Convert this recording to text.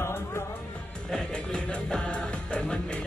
ได้แต่กลืนน้ำตาแต่มันไม่